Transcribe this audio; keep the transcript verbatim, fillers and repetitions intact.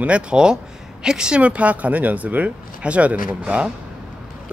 더 핵심을 파악하는 연습을 하셔야 되는 겁니다.